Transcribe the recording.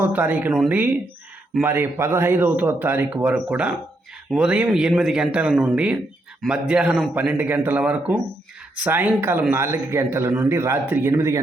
తారీఖు నుండి మరి 15వ తారీఖు వరకు కూడా ఉదయం 8 గంటల నుండి మధ్యాహ్నం 12 గంటల వరకు, సాయంకాలం 4 గంటల నుండి రాత్రి 8 గంటల.